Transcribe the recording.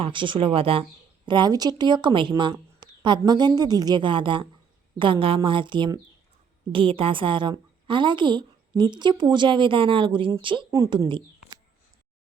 రాక్షసుల వధ, రావి చెట్టు యొక్క మహిమ, పద్మగంధి దివ్యగాథ, గంగా మహత్యం, గీతాసారం, అలాగే నిత్య పూజా విధానాల గురించి ఉంటుంది.